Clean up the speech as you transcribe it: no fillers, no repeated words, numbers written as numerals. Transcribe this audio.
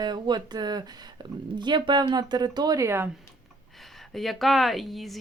От, є певна територія, яка з